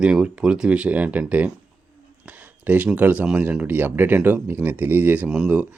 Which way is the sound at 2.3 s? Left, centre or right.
Right.